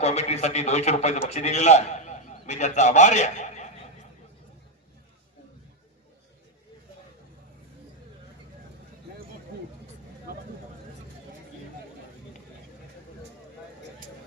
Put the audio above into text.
कॉमेंट्रीसाठी 200 रुपयाचं बक्षीस दिलेलं आहे. मी त्यांचा आभारी आहे.